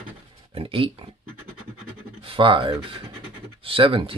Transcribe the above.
An 8, 5, 17.